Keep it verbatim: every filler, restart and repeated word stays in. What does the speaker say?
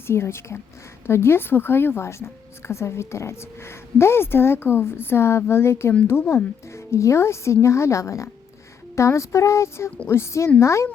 Зірочки. Тоді слухай уважно, сказав вітерець. Десь далеко за великим дубом є осіння галявина. Там збираються усі най.